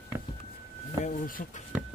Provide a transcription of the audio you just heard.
May usok.